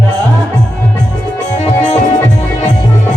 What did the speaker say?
(no speech)